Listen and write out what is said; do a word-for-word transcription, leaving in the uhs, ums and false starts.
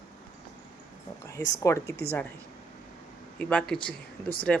हो का, हे स्क्वॉड किती जाड आहे. ही बाकीची दुसऱ्या.